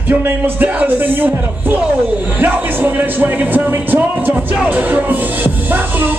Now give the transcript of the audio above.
Your name was Dallas and you had a flow. Y'all be smoking that swag and Tommy Tom taught y'all to grow. My blue.